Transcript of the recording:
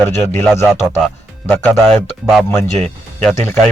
दर्जा दिला जात होता. धक्कादायक बाब म्हणजे यातील काही.